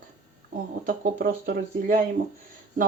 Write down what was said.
О, отако просто розділяємо на.